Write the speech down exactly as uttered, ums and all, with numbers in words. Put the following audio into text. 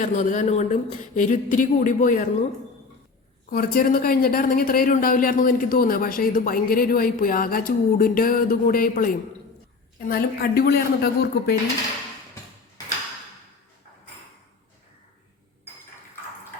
അത് കാരണം കൊണ്ട് എരു ഇത്തിരി കൂടി പോയായിരുന്നു. കുറച്ച് നേരം ഒന്ന് കഴിഞ്ഞിട്ടായിരുന്നെങ്കിൽ ഇത്ര എരിവ് ഉണ്ടാവില്ലായിരുന്നു എന്ന് എനിക്ക് തോന്നുക. പക്ഷേ ഇത് ഭയങ്കര എരിവായി പോയി, ആകെ ചൂടിന്റെ ഇത് കൂടി ആയിപ്പോളേയും. എന്നാലും അടിപൊളിയായിരുന്നു കേട്ടോ കൂർക്കുപ്പേരി.